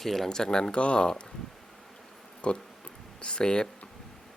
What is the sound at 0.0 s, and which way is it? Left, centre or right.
Speech, centre.